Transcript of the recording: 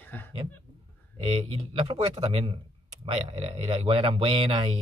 ¿Bien? Y las propuestas también, vaya, igual eran buenas.